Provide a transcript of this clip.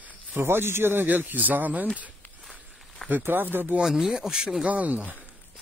Wprowadzić jeden wielki zamęt, by prawda była nieosiągalna.